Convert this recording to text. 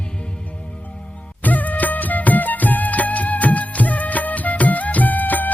(no speech)